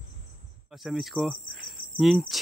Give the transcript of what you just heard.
Assamese ko nyinch.